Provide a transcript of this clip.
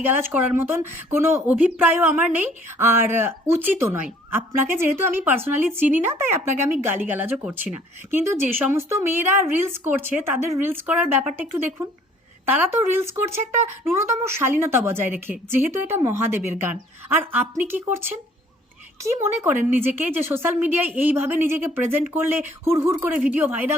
গালাজ করার মতন কোনো অভিপ্রায়ও আমার নেই, আর উচিতও নয়। আপনাকে যেহেতু আমি পার্সোনালি চিনি না, তাই আপনাকে আমি গালিগালাজও করছি না। কিন্তু যে সমস্ত মেয়েরা রিলস করছে, তাদের রিলস করার ব্যাপারটা একটু দেখুন। তারা তো রিলস করছে একটা ন্যূনতম শালীনতা বজায় রেখে, যেহেতু এটা মহাদেবের গান। আর আপনি কি করছেন? কি মনে করেন নিজেকে যে সোশ্যাল মিডিয়ায় এইভাবে নিজেকে প্রেজেন্ট করলে হুড়হুড় করে ভিডিও ভাইরাল?